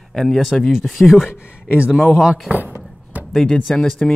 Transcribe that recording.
And yes, I've used a few, is the Mohawk. They did send this to me.